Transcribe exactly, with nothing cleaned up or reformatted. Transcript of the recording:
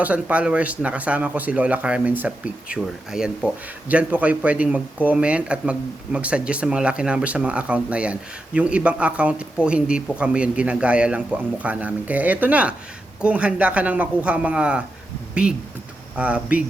Followers, nakasama ko si Lola Carmen sa picture. Ayan po. Diyan po kayo pwedeng mag-comment at mag- mag-suggest ng mga lucky numbers sa mga account na yan. Yung ibang account po, hindi po kami yun. Ginagaya lang po ang mukha namin. Kaya eto na. Kung handa ka nang makuha ang mga big, uh, big